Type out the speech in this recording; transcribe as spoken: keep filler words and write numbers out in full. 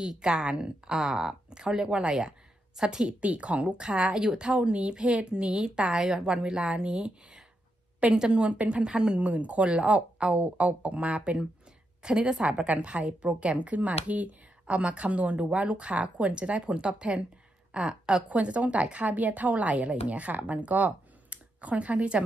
การอ่าเขาเรียกว่าอะไรอะสถิติของลูกค้าอายุเท่านี้เพศนี้ตายวันเวลานี้ เป็นจำนวนเป็นพันๆหมื่นๆคนแล้วเอาเอาเอาออกมาเป็น คณิตศาสตร์ประกันภัยโปรแกรมขึ้นมาที่เอามาคำนวณดูว่าลูกค้าควรจะได้ผลตอบแทนอ่าเอ่อควรจะต้องจ่ายค่าเบี้ยเท่าไหร่อะไรอย่างเงี้ยค่ะ มันก็ ค่อนข้างที่จะ